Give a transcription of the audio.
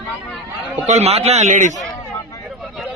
ఒకళ్ళు మాట్లాడండి లేడీస్.